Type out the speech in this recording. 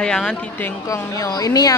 Layangan di Dengkong Mio. Ini yang